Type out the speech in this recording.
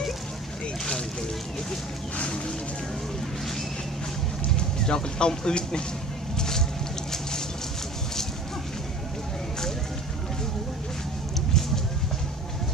ចង់កន្ទុំអ៊ឺតនេះ។